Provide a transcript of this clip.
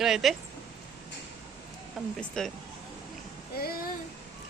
అయితే కనిపిస్తుంది.